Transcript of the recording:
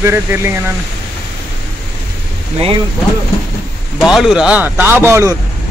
பேரே தெரியலங்க. நான் மெயின் பாலூரா? தாபாலூர்.